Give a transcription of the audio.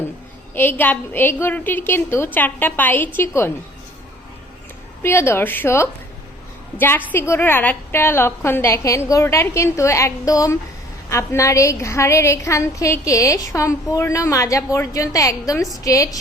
এই গরুটির কিন্তু চারটা পাই চিকন। প্রিয় দর্শক, জার্সি গরুর আর একটা লক্ষণ দেখেন, গরুটার কিন্তু একদম আপনার এই ঘাড়ের এখান থেকে সম্পূর্ণ মাজা পর্যন্ত একদম স্ট্রেট।